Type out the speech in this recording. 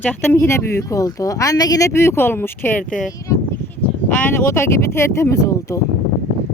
Yapacaktım yine büyük oldu. Anne yine büyük olmuş kerdi. Aynı oda gibi tertemiz oldu.